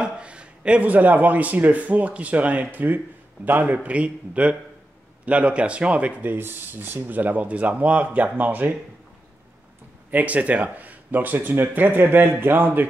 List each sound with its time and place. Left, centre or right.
0.2 s speech: right
3.7 s a man's voice: right
10.1 s speech: right